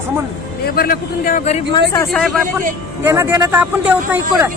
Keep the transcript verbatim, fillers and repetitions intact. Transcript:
लेबरला कुठून द्यावं? गरीब माणसं आहे साहेब आपण. त्यांना दिलं तर आपण देऊ नाही इकडं.